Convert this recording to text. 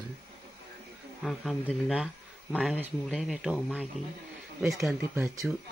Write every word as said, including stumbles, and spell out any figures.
Alhamdulillah, mak wis mulai wetok omah iki. Wis ganti baju.